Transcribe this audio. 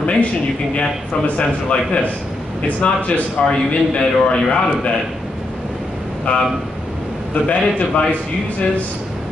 Information you can get from a sensor like this. It's not just are you in bed or are you out of bed. The Beddit device uses